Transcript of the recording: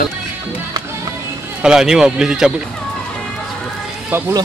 Kalau ni wah boleh dicabut. 40.